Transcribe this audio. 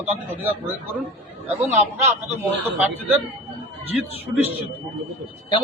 গণতান্ত্রিক অধিকার প্রয়োগ করুন এবং আপনারা আপনাদের মনোনীত প্রার্থীদের জিত সুনিশ্চিত করুন।